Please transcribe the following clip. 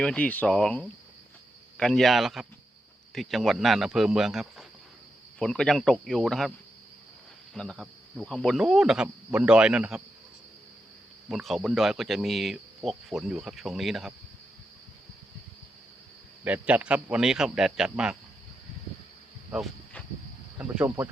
วันที่2 กันยาแล้วครับ ที่จังหวัดน่านอำเภอเมืองครับ ฝนก็ยังตกอยู่นะครับ นั่นนะครับ อยู่ข้างบนนู้นนะครับ บนดอยนั่นนะครับ บนเขาบนดอยก็จะมีพวกฝนอยู่ครับช่วงนี้นะครับ แดดจัดครับวันนี้ครับ แดดจัดมาก เรา ท่านผู้ชมพอ